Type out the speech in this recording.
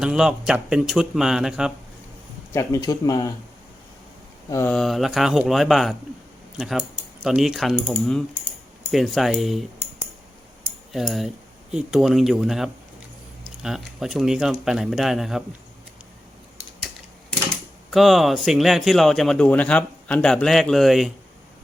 ทั้งรอกจัดเป็นชุดมานะครับ จัดเป็นชุดมา ราคา 600 บาท นะครับ ตอนนี้คันผมเปลี่ยนใส่ อีกตัวหนึ่งอยู่นะครับ อ่ะเพราะช่วงนี้ก็ไปไหนไม่ได้นะครับ ก็สิ่งแรกที่เราจะมาดูนะครับ อันดับแรกเลย